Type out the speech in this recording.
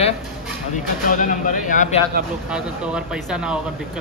और इसका 14 नंबर है, यहाँ पे आकर आप लोग खा सकते हो अगर पैसा ना हो, अगर दिक्कत।